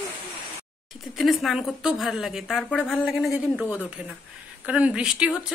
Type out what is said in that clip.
শীতের দিনে স্নান করতেও ভালো লাগে, তারপরে ভালো লাগে না যেদিন রোদ ওঠে না, কারণ বৃষ্টি হচ্ছে।